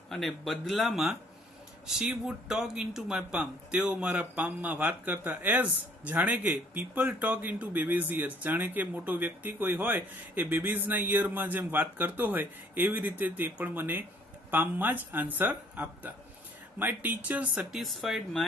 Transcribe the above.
અને બદલામાં she would talk into my palm, તેઓ મારા પામમાં વાત કરતા, એઝ જાણે કે people talk into babies' ears, જાણે કે મોટો વ્યક્તિ કોઈ હોય એ બેબીઝના ઇયરમાં જેમ વાત કરતો હોય એવી રીતે તે પણ મને પામમાં જ આન્સર આપતા. My teacher satisfied my